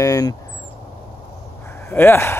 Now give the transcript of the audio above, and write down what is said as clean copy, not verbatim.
And yeah,